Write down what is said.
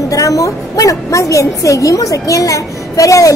Encontramos, bueno, más bien seguimos aquí en la Feria del